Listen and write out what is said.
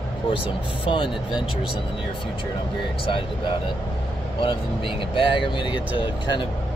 For some fun adventures in the near future, and I'm very excited about it. One of them being a bag I'm going to get to kind of